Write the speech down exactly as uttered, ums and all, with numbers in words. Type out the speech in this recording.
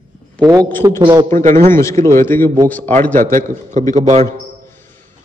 Box को थोड़ा open करने में मुश्किल हो जाती है कि बॉक्स अड़ जाता है कभी कभार।